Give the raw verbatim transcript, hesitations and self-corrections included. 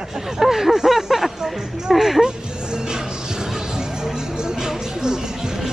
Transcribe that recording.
So cute.